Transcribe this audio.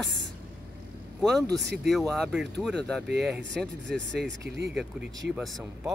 Mas, quando se deu a abertura da BR-116 que liga Curitiba a São Paulo,